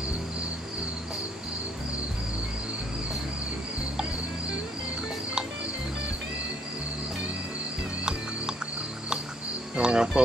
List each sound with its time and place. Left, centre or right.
9.8 s speech: right